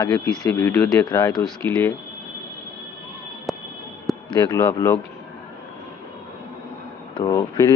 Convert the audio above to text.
आगे पीछे वीडियो देख रहा है तो उसके लिए देख लो आप लोग। तो फिर।